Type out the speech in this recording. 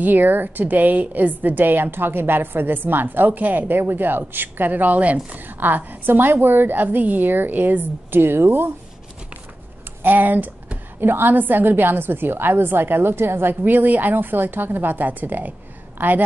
Year. Today is the day I'm talking about it for this month. Okay, there we go. Got it all in. So my word of the year is do. And, you know, honestly, I'm going to be honest with you. I looked at it and I was like, really? I don't feel like talking about that today. I